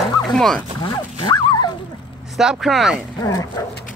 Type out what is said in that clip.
Come on. Stop crying.